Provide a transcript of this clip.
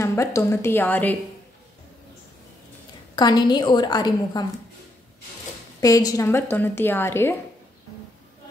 Number 96. கணினி ஓர் அறிமுகம், page number 96.